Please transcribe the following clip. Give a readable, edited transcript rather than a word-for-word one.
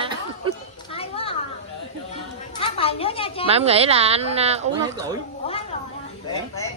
Hay quá à. Hát bài nhớ Nha Trang. Mà em nghĩ là anh uống nước. Ủa hát rồi.